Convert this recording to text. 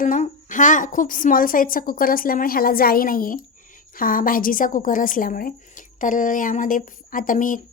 हा खूप स्मॉल साईजचा कुकर असल्यामुळे ह्याला जाळी नाही आहे, हा भाजीचा कुकर असल्यामुळे. तर यामध्ये आता मी.